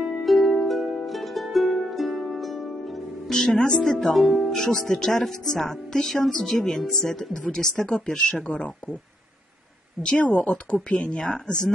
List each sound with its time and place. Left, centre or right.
0.2 s music: centre
3.3 s speech: centre
7.9 s speech: left
10.2 s speech: left; by 11.5 s centre